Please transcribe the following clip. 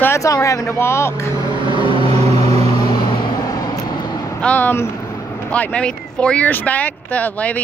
So that's why we're having to walk. Like maybe 4 years back, the levee